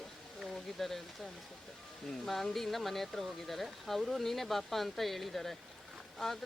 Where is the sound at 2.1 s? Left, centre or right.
Centre.